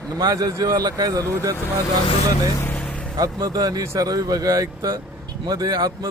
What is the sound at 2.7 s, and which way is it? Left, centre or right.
Vehicle, left.